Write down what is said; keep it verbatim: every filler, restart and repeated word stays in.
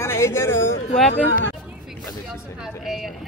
What happened?